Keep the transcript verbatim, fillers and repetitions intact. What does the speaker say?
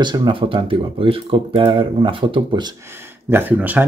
Ser una foto antigua, podéis copiar una foto pues de hace unos años.